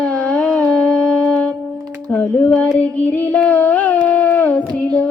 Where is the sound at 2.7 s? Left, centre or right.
Centre.